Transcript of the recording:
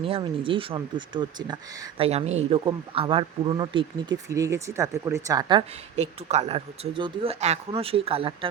নিয়ে আমি নিজেই সন্তুষ্ট হচ্ছি না। তাই আমি এইরকম আবার পুরনো টেকনিকে ফিরে গেছি, তাতে করে চাটার একটু কালার হচ্ছে, যদিও এখনও সেই কালারটা।